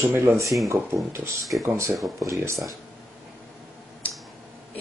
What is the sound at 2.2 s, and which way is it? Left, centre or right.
Speech, right.